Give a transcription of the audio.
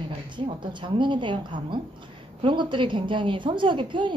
어떤 장면에 대한 감흥 그런 것들이 굉장히 섬세하게 표현이.